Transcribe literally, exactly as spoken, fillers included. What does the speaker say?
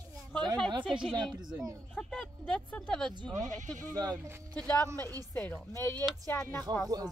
خب خیلی چه کنی؟ خب دتسن توجه می‌خوای تو بگو تو لغم ای سرو مریه چی نخواستم.